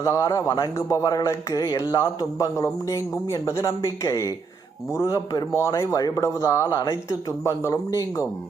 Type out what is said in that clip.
மனதார வணங்குபவர்களுக்கு எல்லா துன்பங்களும் நீங்கும் என்பது நம்பிக்கை. முருகப்பெருமானை வழிபடுவதால் அனைத்து துன்பங்களும் நீங்கும்.